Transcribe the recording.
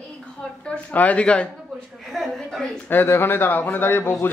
এই ঘরটার আয় এদিকে আয়। এই তো এখানে দাঁড়া, ওখানে দাঁড়িয়ে ববু।